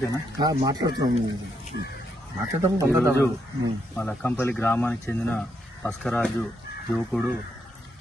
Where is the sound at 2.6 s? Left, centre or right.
Centre.